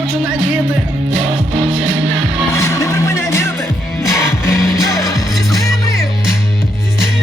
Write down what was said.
Починай діяти. Не припиняй вірити. Здійсни мрію.